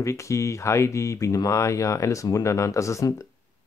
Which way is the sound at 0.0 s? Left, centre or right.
Left.